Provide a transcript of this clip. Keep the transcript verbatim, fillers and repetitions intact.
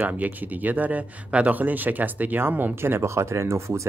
هم یکی دیگه داره و داخل این شکستگی ها ممکنه به خاطر نفوذ.